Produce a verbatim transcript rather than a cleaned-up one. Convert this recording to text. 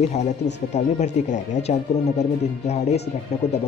हालत में अस्पताल में भर्ती कराया गया। चांदपुरा नगर में दिन दहाड़े इस घटना को दबंग।